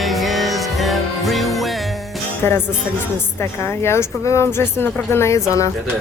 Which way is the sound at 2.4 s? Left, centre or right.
Left.